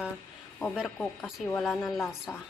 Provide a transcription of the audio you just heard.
overcook kasi wala nang lasa.